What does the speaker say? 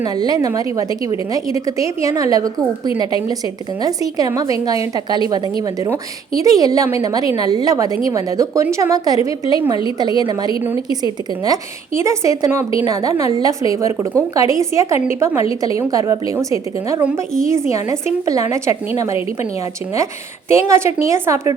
நல்லா இந்த மாதிரி வதக்கி விடுங்க. இதுக்கு தேவையான அளவுக்கு உப்பு இந்த டைமில் சேர்த்துக்குங்க. சீக்கிரமாக வெங்காயம் தக்காளி வதங்கி வந்துடும். இது எல்லாமே இந்த மாதிரி நல்லா வதங்கி வந்ததும் கொஞ்சமாக கருவேப்பிலை மல்லித்தழையை இந்த மாதிரி நுணுக்கி சேர்த்துக்குங்க. இதை சேர்த்தணும் அப்படின்னா தான் நல்லா ஃப்ளேவர் கொடுக்கும். கடைசியாக கண்டிப்பாக மல்லித்தழையும் கருவேப்பிலையும் சேர்த்துக்குங்க. ரொம்ப ஈஸியான சிம்பிளான சட்னி நம்ம ரெடி பண்ணியாச்சுங்க. தேங்காய் சட்னியை சாப்பிட்டுட்டு.